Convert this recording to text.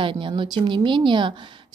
Но тем не менее.